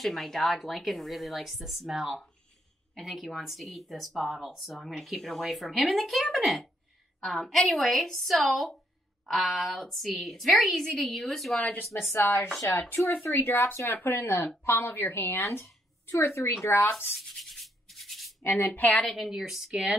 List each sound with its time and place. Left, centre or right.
0.0 s speech: centre
12.1 s speech: left
12.9 s a woman's voice: left
15.6 s a woman's voice: left
17.1 s rub: centre
18.4 s a woman's voice: left
19.0 s speech: centre